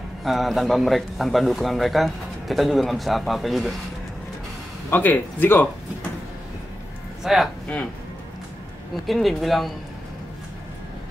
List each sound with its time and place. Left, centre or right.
0.2 s a man's voice: centre
4.8 s speech: left
7.2 s a man's voice: centre
9.0 s a man's voice: centre